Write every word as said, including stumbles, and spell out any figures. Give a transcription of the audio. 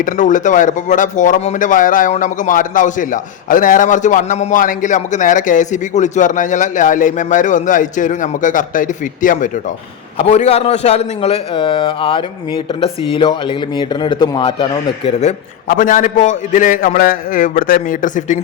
മീറ്ററിന്റെ ഉള്ളിലത്തെ വയർ ഇപ്പോൾ ഇവിടെ ഫോർ എം എമ്മിന്റെ വയർ ആയതുകൊണ്ട് നമുക്ക് മാറ്റേണ്ട ആവശ്യമില്ല. അത് നേരെ മറിച്ച് one M M ആണെങ്കിൽ നമുക്ക് നേരെ K S E ബിക്ക് വിളിച്ചു പറഞ്ഞു കഴിഞ്ഞാൽ ലൈൻമാൻമാർ വന്ന് അയച്ചു തരും, നമുക്ക് കറക്റ്റായിട്ട് ഫിറ്റ് ചെയ്യാൻ പറ്റും കേട്ടോ. അപ്പോൾ ഒരു കാരണവശാലും നിങ്ങൾ ആരും മീറ്ററിന്റെ സീലോ അല്ലെങ്കിൽ മീറ്ററിനെ എടുത്ത് മാറ്റാനോ നിൽക്കരുത്. അപ്പോൾ ഞാനിപ്പോൾ ഇതിൽ നമ്മളെ ഇവിടുത്തെ മീറ്റർ ഷിഫ്റ്റിംഗ്.